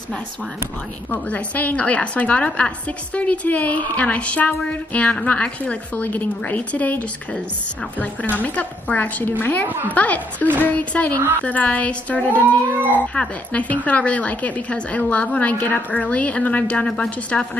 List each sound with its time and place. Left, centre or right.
1.1 s a woman's voice: centre
9.7 s a woman's voice: right
9.9 s a woman's voice: centre